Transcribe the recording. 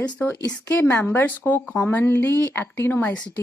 तो इसके मेंबर्स को कॉमनली एक्टिनोमाइसिटीज।